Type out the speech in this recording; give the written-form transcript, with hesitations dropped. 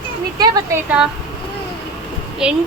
ನಿದ್ದೆ ಬತ್ತೈತಾ?